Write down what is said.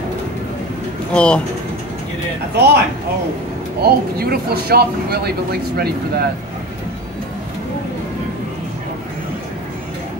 Oh. Get in. That's on! Oh. Oh, beautiful shot from Willie, but Link's ready for that.